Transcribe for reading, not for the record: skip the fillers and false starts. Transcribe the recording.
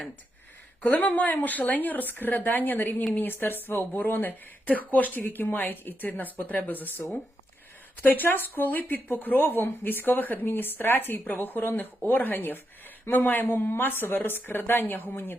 Коли ми маємо шалені розкрадання на рівні Міністерства оборони тих коштів, які мають йти на потреби ЗСУ, в той час, коли під покровом військових адміністрацій і правоохоронних органів ми маємо масове розкрадання гуманітарних